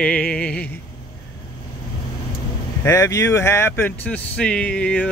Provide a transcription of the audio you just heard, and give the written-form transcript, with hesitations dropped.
Have you happened to see